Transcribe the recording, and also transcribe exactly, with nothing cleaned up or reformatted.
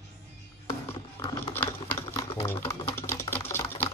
Hộp.